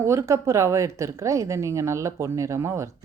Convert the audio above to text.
ஒரு கப்பு ரவை எடுத்துருக்கிறேன். இதை நீங்கள் நல்லா பொன்னிறமாக வறுத்து.